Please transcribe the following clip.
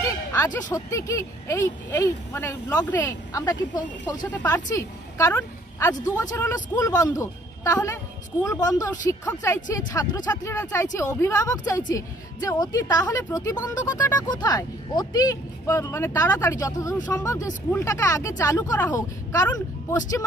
আজ সত্যি কি এই এই মানে লগ্নে আমরা কি পৌঁছাতে পারছি? কারণ আজ 2 বছর হলো স্কুল বন্ধ। তাহলে স্কুল বন্ধ, শিক্ষক চাইছে, ছাত্রছাত্রীরা চাইছে, অভিভাবক চাইছে যে অতি, তাহলে প্রতিবন্ধকতাটা কোথায়? অতি মানে তাড়াতাড়ি যতদূর সম্ভব যে স্কুলটাকে আগে চালু করা হোক। কারণ পশ্চিম